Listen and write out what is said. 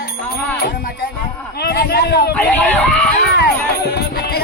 வர மாட்டாங்க.